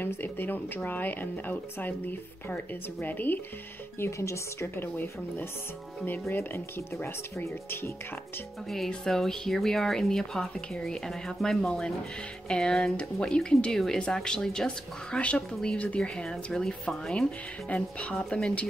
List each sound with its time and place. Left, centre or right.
0.0 s speech: left
4.0 s speech: left
4.7 s speech: left
8.6 s speech: centre
17.6 s speech: left